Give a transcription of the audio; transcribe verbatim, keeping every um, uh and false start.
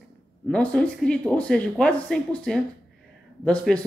não são inscritos, ou seja, quase cem por cento das pessoas.